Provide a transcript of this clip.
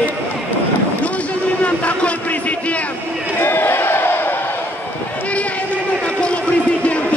Нужен ли нам такой президент? Доверяем ли мы такому президенту?